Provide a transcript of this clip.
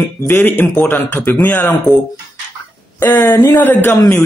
Very important topic. Muŋ ye a loŋ ko, niŋ i naata Gam